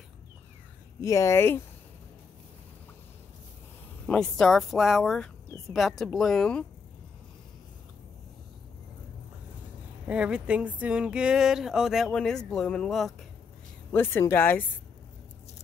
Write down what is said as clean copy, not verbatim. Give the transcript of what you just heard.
Yay. My starflower is about to bloom. Everything's doing good. Oh, that one is blooming. Look. Listen, guys.